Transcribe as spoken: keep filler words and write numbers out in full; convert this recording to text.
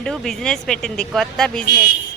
Business పెట్టింది, కొత్త business.